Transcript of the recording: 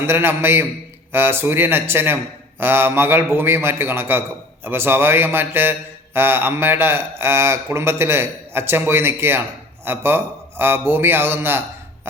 ചന്ദ്രൻ അമ്മയും സൂര്യൻ അച്ഛനും മകൾ ഭൂമിയുമായിട്ട് കണക്കാക്കും. അപ്പോൾ സ്വാഭാവികമായിട്ട് അമ്മയുടെ കുടുംബത്തിൽ അച്ഛൻ പോയി നിൽക്കുകയാണ്. അപ്പോൾ ഭൂമിയാകുന്ന